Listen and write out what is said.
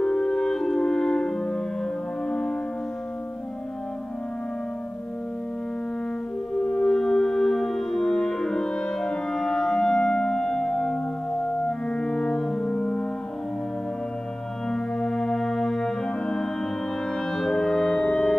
(no speech)